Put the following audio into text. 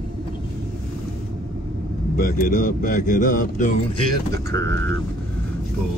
Back it up, back it up, don't hit the curb. Pull